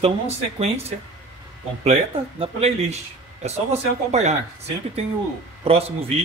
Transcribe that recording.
Estão numa sequência completa na playlist. É só você acompanhar. Sempre tem o próximo vídeo.